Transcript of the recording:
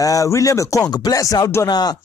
William Ekong, players ahodoɔ na.